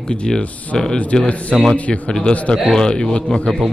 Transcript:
Где сделать самадхи Харидас Тхакура. И вот Махапрабху.